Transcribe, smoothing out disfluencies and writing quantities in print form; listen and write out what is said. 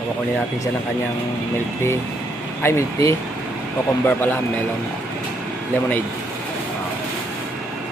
Kukunin natin siya ng kanyang milk tea. Ay, milk tea. Cucumber pala, melon. Lemonade.